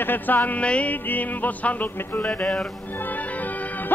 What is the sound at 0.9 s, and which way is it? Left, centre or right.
A man's voice, left.